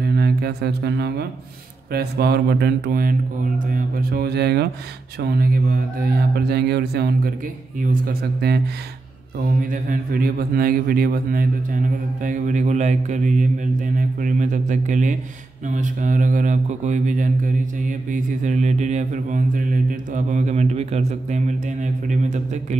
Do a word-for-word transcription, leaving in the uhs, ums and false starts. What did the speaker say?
लेना है। क्या सर्च करना होगा, press power button to end call. तो यहाँ पर शो हो जाएगा। शो होने के बाद यहाँ पर जाएंगे और इसे ऑन करके यूज़ कर सकते हैं। तो उम्मीद है फ्रेंड वीडियो पसंद आएगी। वीडियो पसंद आए तो चैनल को सब्सक्राइब, वीडियो को लाइक कर दीजिए। मिलते हैं नेक्स्ट वीडियो में, तब तक के लिए नमस्कार। अगर आपको कोई भी जानकारी चाहिए पीसी से रिलेटेड या फिर फ़ोन से रिलेटेड तो आप हमें कमेंट भी कर सकते हैं। मिलते हैं नेक्स्ट वीडियो में, तब तक के लिए।